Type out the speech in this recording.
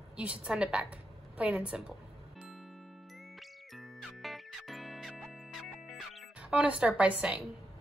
You should send it back, plain and simple. I want to start by saying,